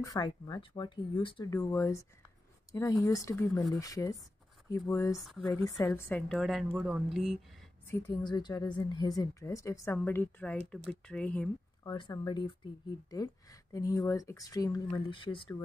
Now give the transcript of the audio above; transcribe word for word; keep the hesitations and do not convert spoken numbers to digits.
Fight much. What he used to do was, you know, he used to be malicious. He was very self-centered and would only see things which are in his interest. If somebody tried to betray him, or somebody if he, he did, then he was extremely malicious towards.